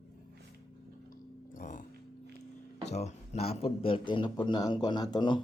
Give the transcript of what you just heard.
Oh. So, naa pod built-in na pod na ang kuan nato, no.